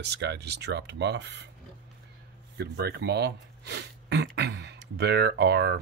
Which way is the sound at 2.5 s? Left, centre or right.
Right.